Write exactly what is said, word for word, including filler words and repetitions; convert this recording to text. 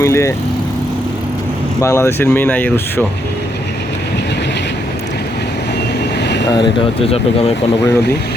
মিলে বাংলাদেশের মেন আয়ের উৎস। আর এটা হচ্ছে চট্টগ্রামের কর্ণফুলী নদী।